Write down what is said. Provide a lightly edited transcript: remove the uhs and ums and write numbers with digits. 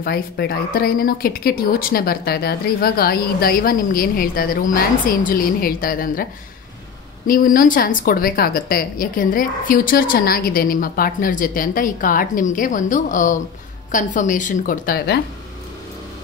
Wife ಬೇಡ, ಈ ಥರ ಏನೇನೋ ಕೆಟ್ಟ ಕೆಟ್ಟ ಯೋಚನೆ ಬರ್ತಾ ಇದೆ. ಆದರೆ ಇವಾಗ ಈ ದೈವ ನಿಮ್ಗೆ ಏನು ಹೇಳ್ತಾ ಇದೆ, ರೊಮ್ಯಾನ್ಸ್ ಏಂಜಲ್ ಏನು ಹೇಳ್ತಾ ಇದೆ ಅಂದರೆ, ನೀವು ಇನ್ನೊಂದು ಚಾನ್ಸ್ ಕೊಡಬೇಕಾಗತ್ತೆ, ಯಾಕೆಂದರೆ ಫ್ಯೂಚರ್ ಚೆನ್ನಾಗಿದೆ ನಿಮ್ಮ ಪಾರ್ಟ್ನರ್ ಜೊತೆ ಅಂತ ಈ ಕಾರ್ಡ್ ನಿಮಗೆ ಒಂದು ಕನ್ಫರ್ಮೇಷನ್ ಕೊಡ್ತಾ ಇದೆ.